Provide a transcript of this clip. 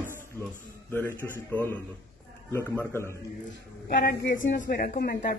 Los derechos y todo lo que marca la ley. Para que si nos pudiera comentar.